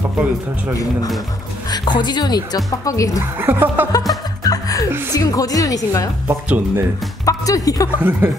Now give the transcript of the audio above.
빡빡이도 탈출하기 힘든데. 거지존이 있죠, 빡빡이에도. 지금 거지존이신가요? 빡존, 네. 빡존이요?